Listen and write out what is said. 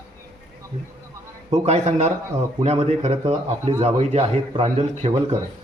भाऊ, काय सांगणार? पुण्यामध्ये खरं तर आपले जावई जे आहेत प्रांजल खेवलकर.